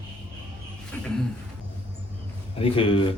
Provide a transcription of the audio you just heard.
อันนี้คือ